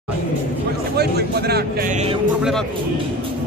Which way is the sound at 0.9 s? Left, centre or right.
Right.